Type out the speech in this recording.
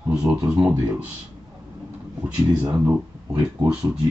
nos outros modelos, utilizando o recurso de